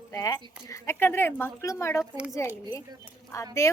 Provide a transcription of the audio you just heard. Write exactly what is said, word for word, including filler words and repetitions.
ಯಾಕಂದರೆ ಮಕ್ಕಳು ಮಾಡೋ ಪೂಜೆಯಲ್ಲಿ ಆ ದೇವ್.